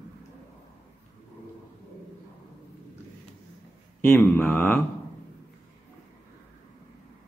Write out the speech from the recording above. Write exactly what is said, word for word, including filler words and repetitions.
إما.